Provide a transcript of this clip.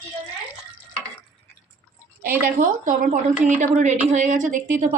এই দেখো, তো আমার পটল চিংড়িটা পুরো রেডি হয়ে গেছে, দেখতেই তো।